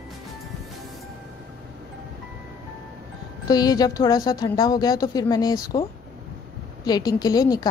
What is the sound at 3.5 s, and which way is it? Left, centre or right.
A woman's voice, centre.